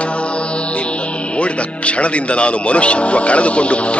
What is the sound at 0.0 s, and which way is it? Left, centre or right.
Music, left.